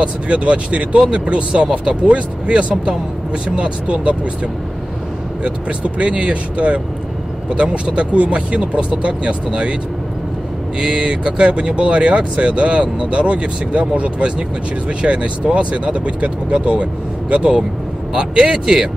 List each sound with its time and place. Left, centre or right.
0.0 s speech: right
5.4 s speech: right
10.8 s speech: right